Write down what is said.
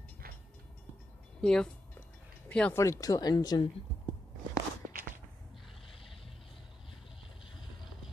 PR42 engine.